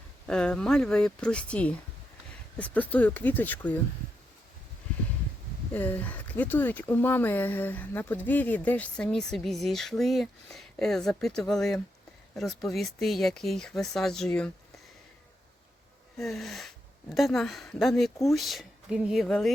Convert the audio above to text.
Мальви прості, з простою квіточкою. Квітують у мами на подвір'ї, де ж самі собі зійшли, запитували розповісти, як я їх висаджую. Даний кущ, він є великий.